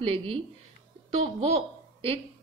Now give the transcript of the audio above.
लेगी तो वो एक।